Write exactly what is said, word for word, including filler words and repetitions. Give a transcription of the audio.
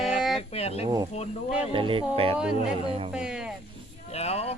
ด เลขแปดเลขมงคลด้วย ได้เลขแปดด้วย ได้เบอร์ นะครับ แปด เดี๋ยว